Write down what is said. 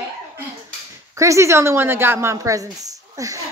Chrissy's the only one that got mom presents.